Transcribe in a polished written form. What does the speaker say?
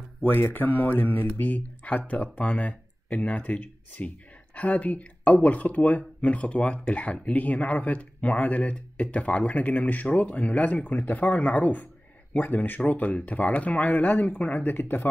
ويا كم مول من ال B حتى أعطانا الناتج C. هذه أول خطوة من خطوات الحل اللي هي معرفة معادلة التفاعل. وإحنا قلنا من الشروط أنه لازم يكون التفاعل معروف. واحدة من شروط التفاعلات المعايرة لازم يكون عندك التفاعل.